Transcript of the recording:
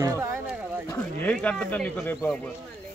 ఏ కంటుందా నీకు రేపు?